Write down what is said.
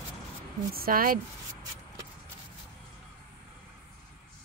Inside.